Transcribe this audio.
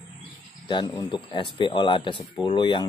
Dan untuk SP All ada 10 yang